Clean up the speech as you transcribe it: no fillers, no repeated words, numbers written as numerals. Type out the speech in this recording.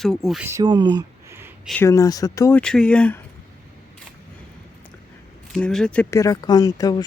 У всьому, що нас оточує. Невже це піраканта вже?